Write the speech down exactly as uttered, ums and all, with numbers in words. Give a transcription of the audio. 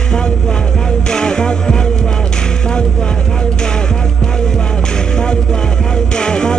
Molly Rock, Molly Rock, Molly Rock, Molly Rock, Molly Rock, Molly Rock, Molly Rock, Molly Rock.